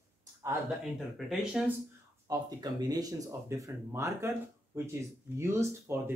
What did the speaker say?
are the interpretations of the combinations of different marker which is used for the